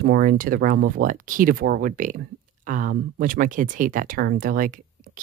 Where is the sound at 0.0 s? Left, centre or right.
Right.